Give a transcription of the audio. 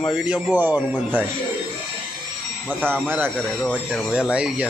Video બહુ આવવાનું મન થાય, મથા મારા કરે. તો અત્યારે વહેલા આવી ગયા.